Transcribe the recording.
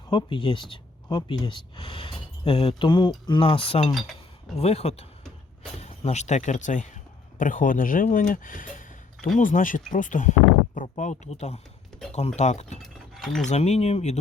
Хоп, есть. Хоп, есть. Тому на сам выход, на штекер цей приходить живлення. Тому, значить, просто пропав тут контакт. Тому замінюємо і.